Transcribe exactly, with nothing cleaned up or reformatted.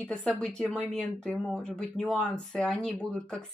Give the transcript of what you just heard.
Какие-то события, моменты, может быть, нюансы, они будут как